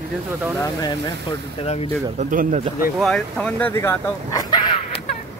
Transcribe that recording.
बताओ ना। मैं फोटो तेरा वीडियो करता हूँ, तू अंदर जा। देखो समंदर दिखाता हूँ।